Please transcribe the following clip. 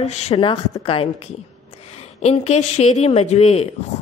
शनाख्त कायम की। इनके शेरी मजवे।